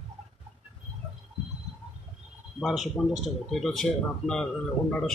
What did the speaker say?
1250 টাকা। তো এটা হচ্ছে আপনার ওড়নাটা।